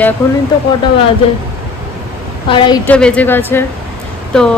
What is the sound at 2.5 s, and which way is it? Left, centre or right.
Speech, centre.